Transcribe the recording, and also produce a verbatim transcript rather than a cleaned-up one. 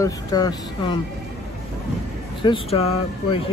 That's um his job right here.